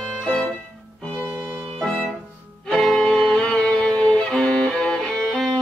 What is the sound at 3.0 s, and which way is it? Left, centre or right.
Music, centre.